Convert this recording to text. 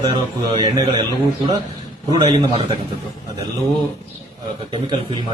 ಇರೋ ಎಣ್ಣೆಗಳೆಲ್ಲವೂ ಕೂಡ ಕ್ರೂಡ್ ಆಯಿಲಿಂದ ಮಾಡಿರ್ತಕ್ಕಂಥದ್ದು. ಅದೆಲ್ಲವೂ ಕೆಮಿಕಲ್ ಫೀಲ್.